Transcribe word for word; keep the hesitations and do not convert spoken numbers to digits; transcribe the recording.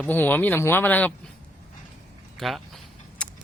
บ่หัวมีน้ำหัวมาแล้วครับ กะ